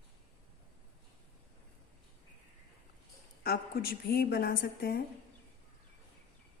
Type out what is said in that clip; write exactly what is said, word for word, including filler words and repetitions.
आप कुछ भी बना सकते हैं।